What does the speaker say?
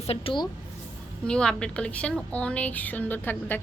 2 new update collection, অনেক সুন্দর থাকবে। দেখেন।